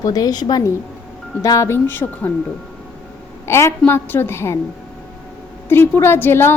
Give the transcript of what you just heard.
উপদেশবাণী দ্বাবিংশ খণ্ড। একমাত্র ধ্যান। ত্রিপুরা জেলা।